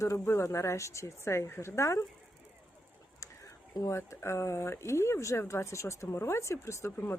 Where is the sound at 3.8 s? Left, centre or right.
Left.